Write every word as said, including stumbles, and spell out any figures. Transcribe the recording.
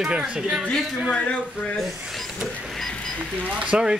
You deked him right out, Fred. Sorry.